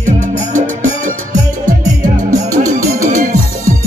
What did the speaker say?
आधार।